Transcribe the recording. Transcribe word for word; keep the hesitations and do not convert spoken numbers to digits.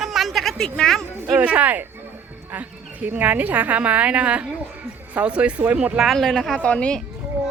น้ำมันจากกระติกน้ำ เออใช่ อ่ะทีมงานนิชาคาไม้นะคะ เสาสวยๆหมดร้านเลยนะคะ ตอนนี้